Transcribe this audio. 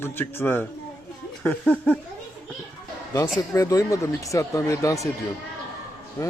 Çıktın ha. Dans etmeye doymadım. 2 saatten beri dans ediyorsun. Ha?